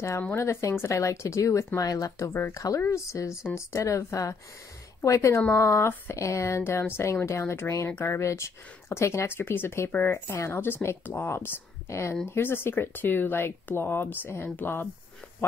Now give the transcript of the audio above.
One of the things that I like to do with my leftover colors is instead of wiping them off and setting them down the drain or garbage, I'll take an extra piece of paper and I'll just make blobs. And here's a secret to like blobs and blob.